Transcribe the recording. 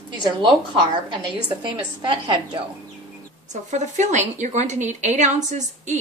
These are low carb and they use the famous Fathead dough. So for the filling, you're going to need 8 ounces